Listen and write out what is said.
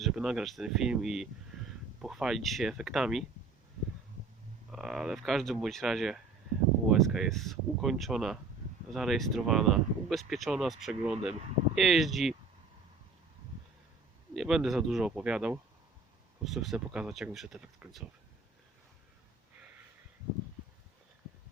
Żeby nagrać ten film i pochwalić się efektami, ale w każdym bądź razie WSK jest ukończona, zarejestrowana, ubezpieczona z przeglądem, jeździ. Nie będę za dużo opowiadał, po prostu chcę pokazać, jak wyszedł efekt końcowy.